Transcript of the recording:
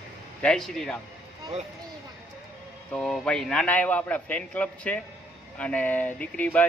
જય શ્રી રામ. તો ભાઈ, નાના એવા આપણા ફેન ક્લબ છે અને દીકરી.